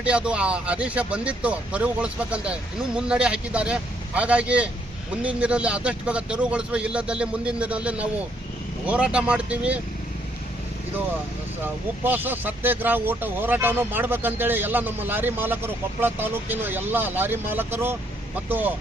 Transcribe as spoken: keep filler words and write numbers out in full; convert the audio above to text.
ಅದು ಆ ಆದೇಶ ಬಂದಿತ್ತು ತೆರವುಗೊಳಿಸ್ಬೇಕಂತ, ಇನ್ನೂ ಮುನ್ನಡೆ ಹಾಕಿದ್ದಾರೆ. ಹಾಗಾಗಿ ಮುಂದಿನ ದಿನದಲ್ಲಿ ಆದಷ್ಟು ಬೇಗ ತೆರವುಗೊಳಿಸುವ, ಇಲ್ಲದಲ್ಲಿ ಮುಂದಿನ ದಿನದಲ್ಲಿ ನಾವು ಹೋರಾಟ ಮಾಡ್ತೀವಿ. ಇದು ಸ- ಉಪವಾಸ ಸತ್ಯಾಗ್ರಹ ಓಟ ಹೋರಾಟವನ್ನು ಮಾಡ್ಬೇಕಂತೇಳಿ ಎಲ್ಲ ನಮ್ಮ ಲಾರಿ ಮಾಲಕರು, ಕೊಪ್ಪಳ ತಾಲೂಕಿನ ಎಲ್ಲ ಲಾರಿ ಮಾಲಕರು ಮತ್ತು.